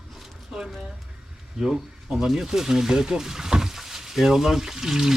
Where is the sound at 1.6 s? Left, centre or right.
Centre.